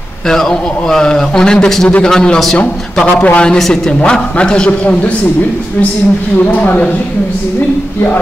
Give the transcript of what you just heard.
En index de dégranulation par rapport à un essai témoin. Maintenant, je prends deux cellules, une cellule qui est non allergique, une cellule qui est